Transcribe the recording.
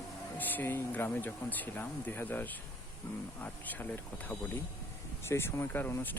সেই গ্রামে যখন ছিলাম 2008 সালের কথা বলি, সেই সময়কার অনুষ্ঠান।